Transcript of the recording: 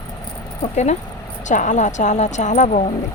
ఓకేనా? చాలా చాలా చాలా బాగుంది.